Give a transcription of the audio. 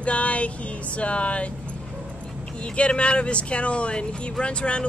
Guy. He's you get him out of his kennel and he runs around a